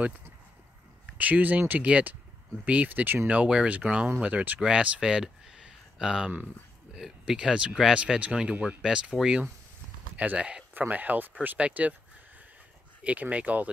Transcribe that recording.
Choosing to get beef that you know where is grown, whether it's grass-fed, because grass-fed's going to work best for you from a health perspective, it can make all the